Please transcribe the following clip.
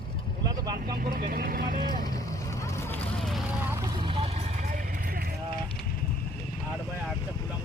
पुलाचं बांधकाम करून भेटेल ना तुम्हाला? 8 बाय 8च्या पुलामध्ये.